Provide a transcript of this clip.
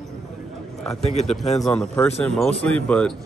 I think it depends on the person mostly, but